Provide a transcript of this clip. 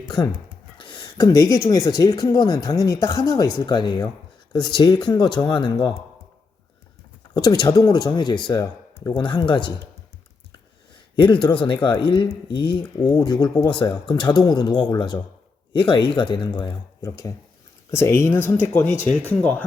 큼. 그럼 4개 중에서 제일 큰 거는 당연히 딱 하나가 있을 거 아니에요. 그래서 제일 큰 거 정하는 거 어차피 자동으로 정해져 있어요. 요거는 한 가지. 예를 들어서 내가 1, 2, 5, 6을 뽑았어요. 그럼 자동으로 누가 골라줘? 얘가 A가 되는 거예요. 이렇게. 그래서 A는 선택권이 제일 큰 거.